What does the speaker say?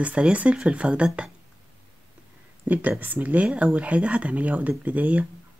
السلاسل في الفردة التانية. نبدأ بسم الله. أول حاجة هتعملي عقدة بداية.